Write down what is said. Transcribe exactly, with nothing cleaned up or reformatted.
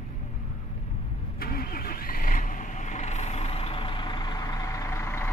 (no speech)